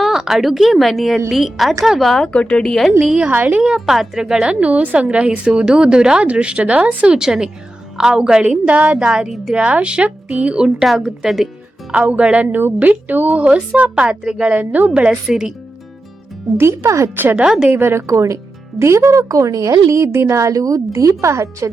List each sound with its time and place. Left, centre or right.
0.0 s a woman's voice: centre
2.3 s speech: centre
3.0 s a woman's voice: centre
3.2 s a woman's voice: right
3.6 s a woman's voice: centre
9.3 s a woman's voice: centre
9.6 s a woman's voice: centre
10.8 s a woman's voice: centre
11.9 s a woman's voice: right
14.5 s speech: right
15.3 s a woman's voice: centre
16.6 s speech: right
17.3 s a woman's voice: centre
17.7 s speech: right